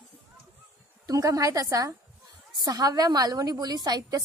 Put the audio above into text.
तुमका माहित असा, 6व्या मालवणी बोली साहित्य.